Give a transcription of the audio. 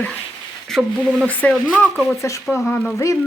Щоб було воно все однаково, це ж погано видно.